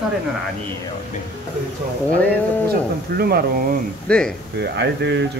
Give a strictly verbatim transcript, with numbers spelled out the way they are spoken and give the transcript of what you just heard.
사례는 아니에요. 네. 저 아래에서 보셨던 blue marron 네. 그 알들.